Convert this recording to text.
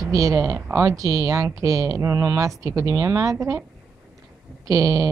Dire oggi anche l'onomastico di mia madre, che